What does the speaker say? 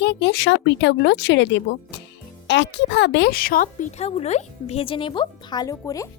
একে সব পিঠাগুলো ছেড়ে দেব। একইভাবে সব পিঠাগুলোই ভেজে নেব ভালো করে।